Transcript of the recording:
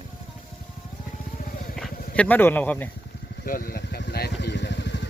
เฮ็ดมาโดนแล้วครับเนี่ย โดนแล้วครับหลายปีแล้ว